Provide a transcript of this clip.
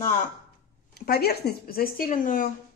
На поверхность, застеленную.